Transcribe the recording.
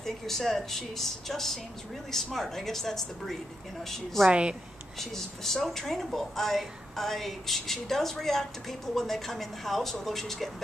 Think you said, she just seems really smart. I guess that's the breed. You know, she's Right. She's so trainable. She does react to people when they come in the house, although she's getting